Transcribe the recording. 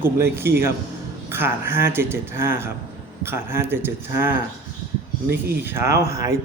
กลุ่มเลขคี่ครับ ขาด 5775 ครับ ขาด 5775 นิกกี้เช้าหาย